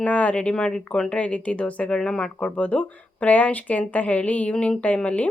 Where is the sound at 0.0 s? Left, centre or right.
Left.